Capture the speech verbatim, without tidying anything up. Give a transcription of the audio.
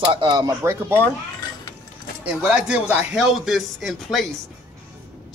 Uh, my breaker bar. And what I did was I held this in place.